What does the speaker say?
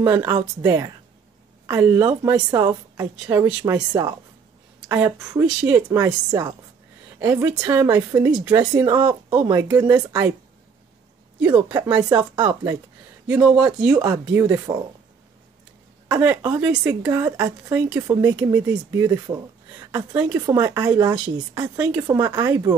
Woman out there. I love myself. I cherish myself. I appreciate myself. Every time I finish dressing up, oh my goodness, I pep myself up like, you know what? You are beautiful. And I always say, God, I thank you for making me this beautiful. I thank you for my eyelashes. I thank you for my eyebrow.